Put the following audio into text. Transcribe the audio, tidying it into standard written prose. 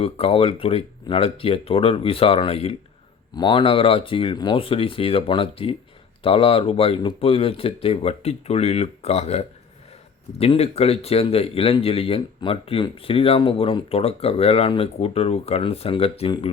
காவல்துறை நடத்திய தொடர் விசாரணையில் மாநகராட்சியில் மோசடி செய்த பணத்தை தலா ரூபாய் 30 லட்சத்தை வட்டித் தொழிலுக்காக திண்டுக்கலைச் சேர்ந்த இளஞ்செழியன் மற்றும் ஸ்ரீராமபுரம் தொடக்க வேளாண்மை கூட்டுறவு கடன் சங்கத்தின்.